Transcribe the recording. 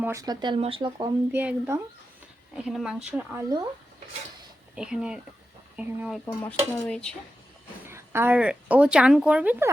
মশলা, তেল মশলা কম দিয়ে একদম। এখানে মাংসের আলু, এখানে এখানে অল্প মশলা রয়েছে। আর ও চান করবে তো।